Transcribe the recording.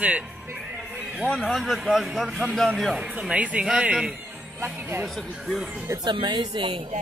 It? 100 guys, you gotta come down here. It's amazing, eh? The recipe is beautiful. It's amazing.